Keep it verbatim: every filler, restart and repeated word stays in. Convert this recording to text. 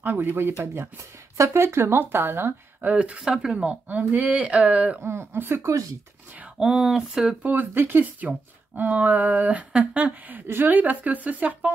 Ah, vous les voyez pas bien. Ça peut être le mental, hein, euh, tout simplement. On est, euh, on, on se cogite, on se pose des questions. On, euh... Je ris parce que ce serpent